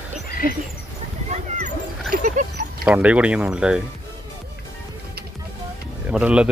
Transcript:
തൊണ്ടയിൽ കുടുങ്ങിയെന്നുള്ളേ. ഇവിടെ ഉള്ളത്.